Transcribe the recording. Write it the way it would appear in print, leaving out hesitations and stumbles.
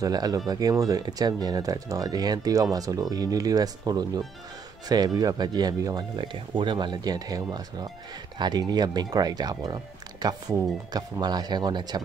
ဆိုလည်းအဲ့လိုပဲကင်းမို့ဆိုရင်အချက်မြန်တဲ့အတွက်ကျွန်တော်အရင်တီးအောင်မှာဆိုလို့ unit လေးပဲဟိုလိုမျိုးဆယ်ပြီးတော့ပဲပြန်ပြီးတော့မှလုပ်လိုက်တယ်။အိုးထဲမှာလည်းပြန်ထဲအောင်မှာဆိုတော့ဒါဒီနေ့က main character ပေါ့နော်။ကဖူမာလာရှန်ကောနဲ့ချက်။